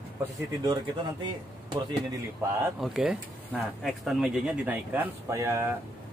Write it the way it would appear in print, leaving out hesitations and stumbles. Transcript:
Posisi tidur kita nanti kursi ini dilipat. Oke. Nah, extend mejanya dinaikkan supaya